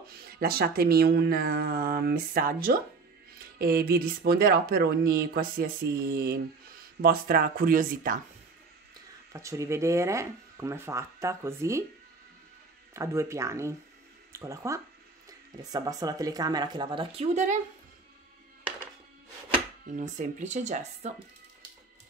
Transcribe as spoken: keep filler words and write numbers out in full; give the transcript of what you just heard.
Lasciatemi un uh, messaggio e vi risponderò per ogni qualsiasi vostra curiosità. Faccio rivedere come è fatta, così, a due piani. Eccola qua. Adesso abbasso la telecamera che la vado a chiudere in un semplice gesto.